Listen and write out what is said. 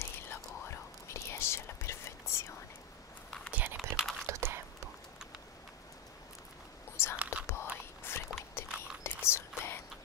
Il lavoro mi riesce alla perfezione, tiene per molto tempo. Usando poi frequentemente il solvente.